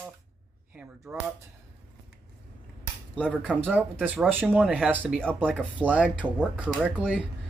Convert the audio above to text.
Off, hammer dropped. Lever comes out. With this Russian one, it has to be up like a flag to work correctly.